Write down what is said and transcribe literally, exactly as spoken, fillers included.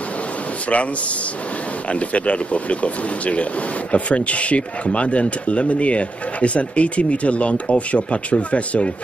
France and the Federal Republic of Nigeria. The French ship Commandant Lemonnier is an eighty meter long offshore patrol vessel.